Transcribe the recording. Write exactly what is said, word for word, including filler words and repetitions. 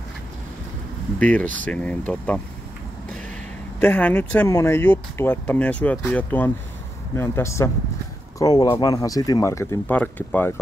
Birssi, niin tota, tehdään nyt semmonen juttu, että me syötiin jo tuon, me on tässä Kouvolan vanhan City Marketin parkkipaikalla.